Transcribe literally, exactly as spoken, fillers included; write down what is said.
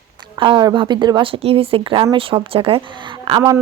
আর ভাবিদের বাসা কি হয়েছে গ্রামের সব জায়গায় আমার।